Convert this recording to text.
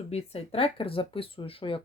Собі цей трекер, записую, що я.